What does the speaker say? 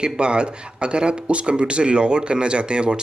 के बाद अगर आप उस कंप्यूटर से लॉग आउट करना चाहते हैं।